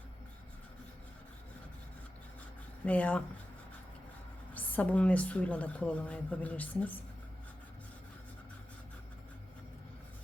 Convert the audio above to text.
Veya sabun ve suyla da kolalama yapabilirsiniz.